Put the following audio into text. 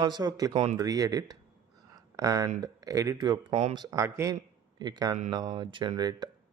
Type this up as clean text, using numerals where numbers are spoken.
Also click on re-edit and edit your prompts. Again, you can generate.